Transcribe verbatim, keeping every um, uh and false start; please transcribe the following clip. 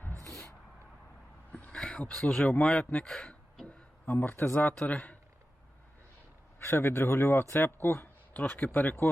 Обслужив маятник, амортизатори. Ще відрегулював цепку, трошки перекос.